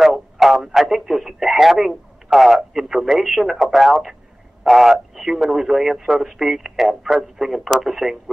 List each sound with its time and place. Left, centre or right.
0.0 s speech: centre